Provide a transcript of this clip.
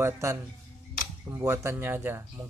Pembuatannya aja.